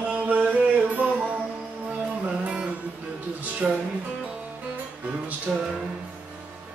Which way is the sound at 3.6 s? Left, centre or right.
Right.